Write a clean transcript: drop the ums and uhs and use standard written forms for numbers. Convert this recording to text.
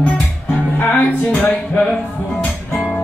You're acting like a fool.